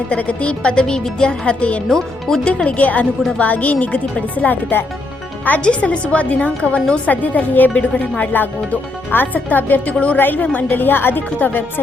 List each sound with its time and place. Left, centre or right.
0.1 s a woman's voice: left
1.9 s speech: centre
2.4 s a woman's voice: left
5.5 s a woman's voice: left
7.1 s a woman's voice: left
8.2 s a woman's voice: left
10.2 s a woman's voice: left